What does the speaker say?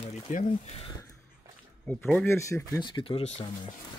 Пеной. У Pro версии, в принципе, то же самое.